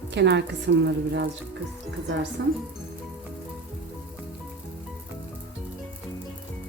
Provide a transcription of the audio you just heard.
Kenar kısımları birazcık kızarsın.